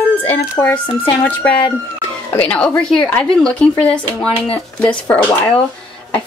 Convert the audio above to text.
And of course, some sandwich bread. Okay, now over here, I've been looking for this and wanting this for a while. I